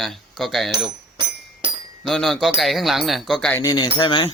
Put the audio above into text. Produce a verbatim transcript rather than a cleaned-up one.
กอไก่นะลูก โน่นโน่นกอไก่ข้างหลังน่ะกอไก่นี่นี่ใช่ไหม